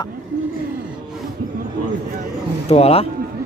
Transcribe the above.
Tua lawm.